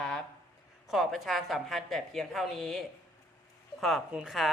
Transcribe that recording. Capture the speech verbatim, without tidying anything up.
บ ขอประชาสัมพันธ์แต่เพียงเท่านี้ ขอบคุณครับ